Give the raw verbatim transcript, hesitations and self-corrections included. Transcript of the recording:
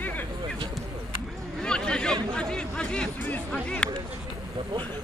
Один, один, один.